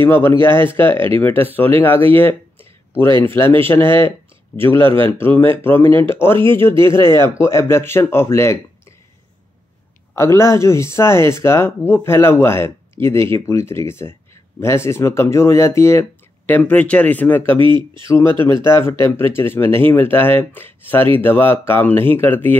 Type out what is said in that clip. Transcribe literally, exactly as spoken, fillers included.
Oedema बन गया है इसका, एडिमेटस सोलिंग आ गई है, पूरा इन्फ्लेमेशन है, jugular vein prominent. और ये जो देख रहे हैं आपको abduction of leg, अगला जो हिस्सा है इसका वो फैला हुआ है। ये देखिए पूरी तरीके से भैंस इसमें कमज़ोर हो जाती है। टेम्परेचर इसमें कभी शुरू में तो मिलता है, फिर टेम्परेचर इसमें नहीं मिलता है, सारी दवा काम नहीं करती है।